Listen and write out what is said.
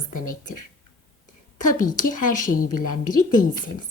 Demektir. Tabii ki her şeyi bilen biri değilseniz.